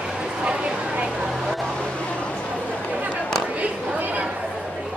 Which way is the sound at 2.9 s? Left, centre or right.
Right.